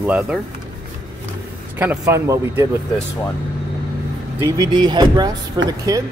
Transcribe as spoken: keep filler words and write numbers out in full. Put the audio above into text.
Leather. It's kind of fun what we did with this one. D V D headrest for the kids.